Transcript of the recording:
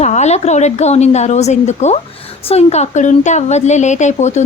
చాలా క్రౌడెడ్గా ఉన్నింది ఆ రోజు ఎందుకో. సో ఇంకా అక్కడ ఉంటే అవ్వదులే, లేట్ అయిపోతుంది.